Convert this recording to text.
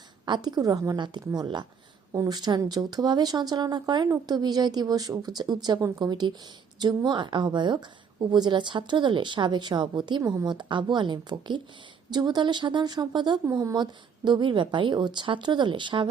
আতিকুর রহমান আতিক মোল্লা। অনুষ্ঠান যৌথভাবে সঞ্চালনা করেন উক্ত বিজয় দিবস উদযাপন কমিটির যুগ্ম আহ্বায়ক উপজেলা ছাত্রদলের সাবেক সভাপতি মোহাম্মদ আবু আলেম ফকির, যুবদলের সাধারণ সম্পাদক মোহাম্মদ দবির ব্যাপারী ও ছাত্রদলের সাবেক।